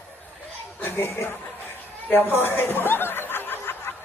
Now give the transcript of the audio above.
เดี๋ยวพ่อให้